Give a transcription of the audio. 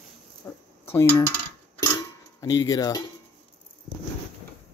Cleaner. I need to get a